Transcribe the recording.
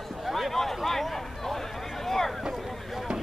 Right on it, right.